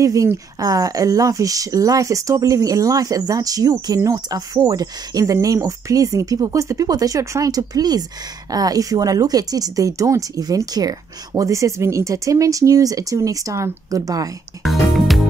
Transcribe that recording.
Living a lavish life. Stop living a life that you cannot afford in the name of pleasing people, because the people that you're trying to please, if you want to look at it, they don't even care. Well, this has been Entertainment News. Until next time, goodbye.